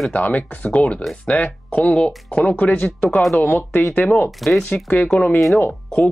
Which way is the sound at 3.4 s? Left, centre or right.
Left.